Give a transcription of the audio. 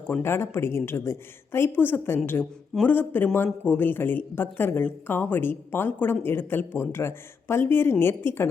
கொண்டாடப்படுகின்றது. தைப்பூசத்தன்று முருகப்பெருமான் கோவில்களில் பக்தர்கள் காவடி, பால்குடம் எடுத்தல் போன்ற பல்வேறு நேர்த்திக்கடன்.